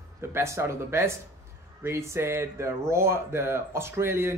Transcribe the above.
The best out of the best. We said the Australian